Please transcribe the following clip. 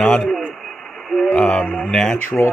Not natural.